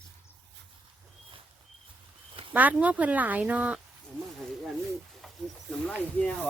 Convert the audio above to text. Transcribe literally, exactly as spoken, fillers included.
บาดงัวเพิ่นหลายเนาะ เอามาให้อันนี้ น้ำลายเหี้ย